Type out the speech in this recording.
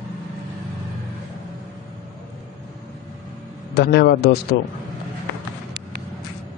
धन्यवाद दोस्तों।